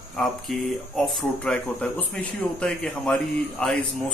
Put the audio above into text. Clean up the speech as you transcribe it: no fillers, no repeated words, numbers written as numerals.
आपकी of road track होता है, उसमें इश्यू होता है कि हमारी आईज।